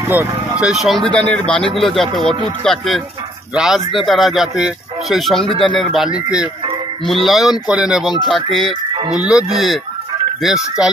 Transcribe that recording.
সেই সংবিধানের বাণীগুলো যাতে অটুট থাকে, রাজনেতারা যাতে সেই সংবিধানের বাণীকে মূল্যায়ন করেন এবং তাকে মূল্য দিয়ে দেশ চালিয়ে।